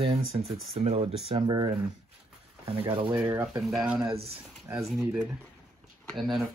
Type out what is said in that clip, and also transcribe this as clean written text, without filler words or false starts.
In since it's the middle of December and kind of got to layer up and down as needed. And then of